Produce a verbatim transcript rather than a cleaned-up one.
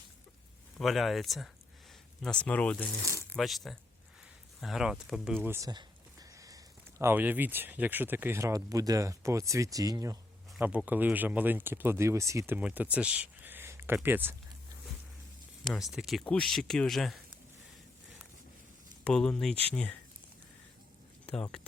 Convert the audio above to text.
Валяється на смородині. Бачите? Град побив усе. А уявіть, якщо такий град буде по цвітінню, або коли вже маленькі плоди висітимуть, то це ж капець. Ось такі кущики вже полуничні. Так.